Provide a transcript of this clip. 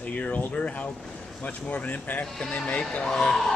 A year older, how much more of an impact can they make?